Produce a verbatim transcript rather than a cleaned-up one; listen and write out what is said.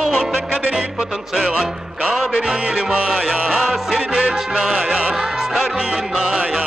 Кадриль потанцевать. Кадриль моя сердечная, старинная.